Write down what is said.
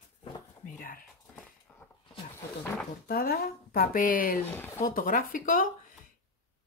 Mirar la foto de portada, papel fotográfico.